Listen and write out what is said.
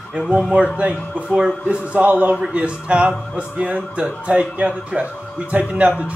And one more thing, before this is all over, it's time once again to take out the trash. We taking out the